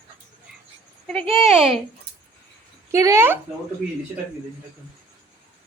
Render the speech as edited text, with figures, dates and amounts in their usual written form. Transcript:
এটা কে? কে রে? ওটা নিচেটা।